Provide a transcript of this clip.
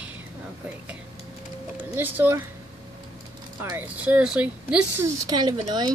Real quick. Open this door. Alright, seriously, this is kind of annoying.